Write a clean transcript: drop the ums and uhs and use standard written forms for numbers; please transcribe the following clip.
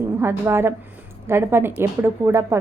సింహద్వారం గడపని ఎప్పుడు కూడా.